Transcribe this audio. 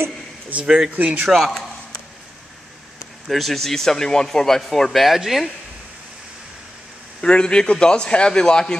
It's a very clean truck. There's your Z71 4x4 badging. The rear of the vehicle does have a locking